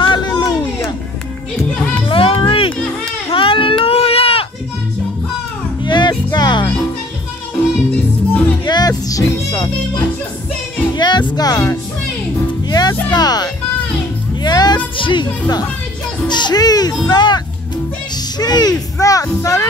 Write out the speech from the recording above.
Hallelujah. Glory. Hallelujah. Yes, God. Yes, Jesus. Yes, God. Yes, God. Yes, Jesus. Jesus. Jesus.